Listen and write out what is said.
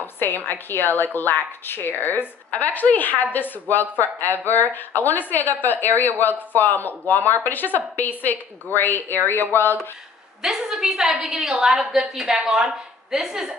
Same IKEA like Lack chairs. I've actually had this rug forever. I want to say I got the area rug from Walmart, but it's just a basic gray area rug. This is a piece that I've been getting a lot of good feedback on. This is